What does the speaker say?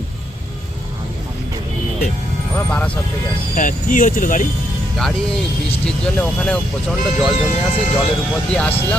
আমরা বারাসাত থেকে আসছি। হ্যাঁ, কি হয়েছিল গাড়ি? গাড়ি এই বৃষ্টির জন্য ওখানে প্রচণ্ড জল জমে আছে, জলের উপর দিয়ে আসছিলাম।